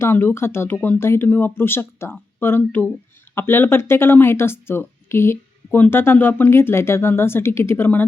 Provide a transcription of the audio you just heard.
तांदूळ खाता तो कोणताही तुम्ही वापरू शकता, परंतु आपल्याला प्रत्येकाला माहीत असतं की कोणता तांदूळ आपण घेतला आहे त्या तांदळासाठी किती प्रमाणात.